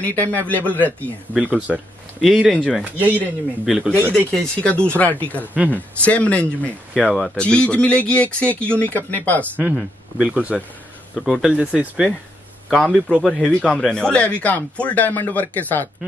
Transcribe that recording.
Any time available रहती हैं। बिल्कुल सर, यही रेंज में, यही रेंज में। बिल्कुल। यही देखिए इसी का दूसरा article, same range में। क्या बात है, चीज मिलेगी एक से एक यूनिक अपने पास। बिल्कुल सर। तो टोटल जैसे इस पे काम भी प्रॉपर हेवी काम रहने वाला है, फुल हैवी काम, full diamond work के साथ।